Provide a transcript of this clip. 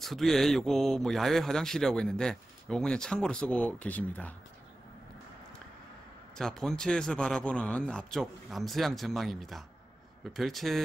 서두에 요거 뭐 야외 화장실이라고 했는데 요거 그냥 창고로 쓰고 계십니다. 자, 본채에서 바라보는 앞쪽 남서향 전망입니다. 별채.